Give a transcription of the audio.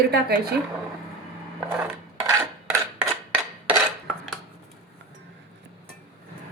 टाकायची.